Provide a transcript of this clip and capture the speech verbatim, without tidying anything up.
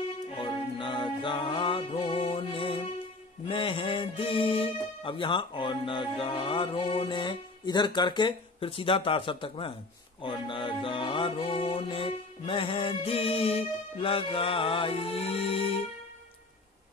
और नजारों ने मेहंदी, अब यहाँ और नजारों ने इधर करके फिर सीधा तार सप्तक में आए, और नजारों ने मेहंदी लगाई।